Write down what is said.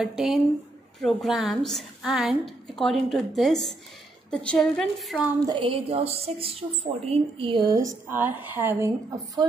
Certain programs, and according to this, the children from the age of 6 to 14 years are having a full